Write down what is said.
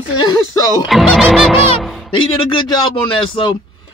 I'm saying? So he did a good job on that. So